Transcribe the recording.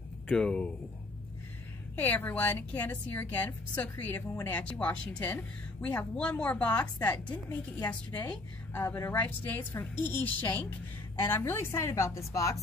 Go. Hey everyone, Candace here again from Sew Creative in Wenatchee, Washington. We have one more box that didn't make it yesterday, but arrived today. It's from EEShank, and I'm really excited about this box.